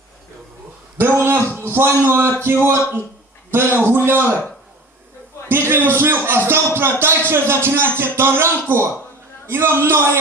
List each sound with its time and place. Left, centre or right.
0.9 s a sound: right
1.5 s a man's voice: right
5.5 s a man's voice: right